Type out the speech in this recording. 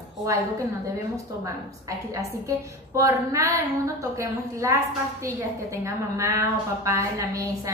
O algo que no debemos tomarnos. Así que por nada del mundo toquemos las pastillas que tenga mamá o papá en la mesa.